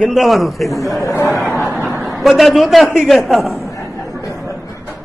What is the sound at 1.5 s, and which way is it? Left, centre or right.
A man's voice, centre.